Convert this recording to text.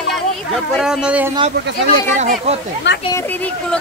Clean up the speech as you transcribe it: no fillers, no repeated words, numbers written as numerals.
Yo por eso no dije nada porque sabía que era jocote. Más que es ridículo.